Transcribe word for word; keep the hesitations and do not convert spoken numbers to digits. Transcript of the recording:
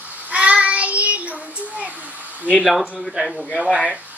आ, ये लॉन्च हुआ है? ये लॉन्च हुए टाइम हो गया हुआ है।